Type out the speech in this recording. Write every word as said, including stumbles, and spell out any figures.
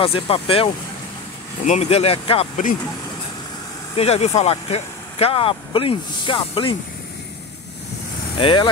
Fazer papel. O nome dela é Cabrim. Quem já viu falar? Cabrim, Cabrim. Ela.